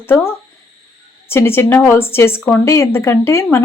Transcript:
చిన్న చిన్న హోల్స్ చేసుకోండి, ఎందుకంటే మనం